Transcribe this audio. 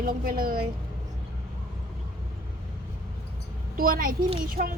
ลงไปเลย ตัวไหนที่มีช่อง